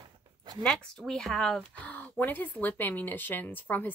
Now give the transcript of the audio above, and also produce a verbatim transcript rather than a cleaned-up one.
Next, we have one of his lip ammunitions from his